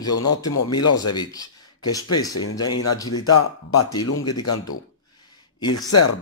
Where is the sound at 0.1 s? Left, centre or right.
Left.